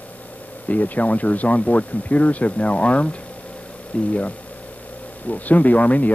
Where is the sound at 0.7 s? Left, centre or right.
Left.